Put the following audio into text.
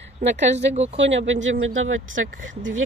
Na każdego konia będziemy dawać tak dwie